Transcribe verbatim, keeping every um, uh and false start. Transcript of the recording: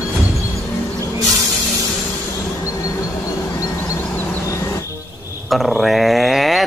Keren.